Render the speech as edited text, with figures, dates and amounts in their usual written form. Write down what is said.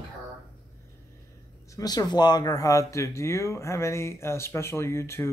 So, Mr. Vlogger Hot Dude, do you have any special YouTube